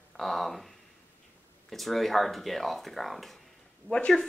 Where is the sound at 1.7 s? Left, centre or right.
Centre.